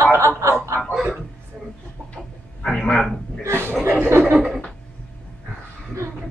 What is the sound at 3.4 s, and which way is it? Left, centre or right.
Chuckle, right.